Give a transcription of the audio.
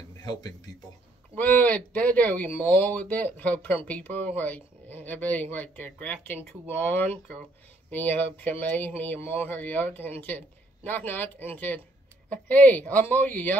Helping people? Well, it's better we mow a bit, help some people, like, everybody, like, they're grassing too long, so me help somebody, me mow her yard, and said, knock, knock, and said, hey, I'll mow your yard.